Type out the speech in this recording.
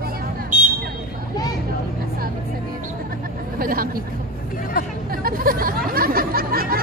Wala ang hikaw.